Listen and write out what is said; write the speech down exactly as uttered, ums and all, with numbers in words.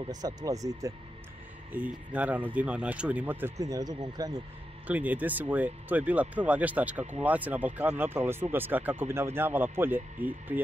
Sad ulazite i naravno gdje ima onaj čuveni motel Klinja na drugom kranju Klinje i Desivoje, to je bila prva vještačka akumulacija na Balkanu, napravila se Ugarska kako bi navodnjavala polje i prije.